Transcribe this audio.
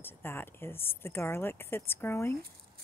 That is the garlic that's growing.